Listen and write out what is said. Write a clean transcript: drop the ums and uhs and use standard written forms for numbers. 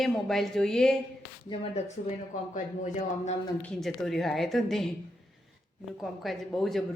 Mobile જોઈએ. જો અમારે દક્ષુભાઈનું કામકાજ મોજા આમ નામ નંખીને જતો રહ્યો. આયો તો ને એનું કામકાજ બહુ જબરું.